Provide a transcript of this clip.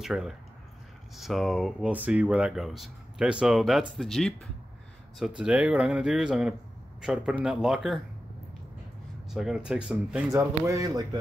Trailer. So we'll see where that goes. Okay, so that's the Jeep. So today what I'm gonna do is I'm gonna try to put in that locker. So I gotta take some things out of the way, like that.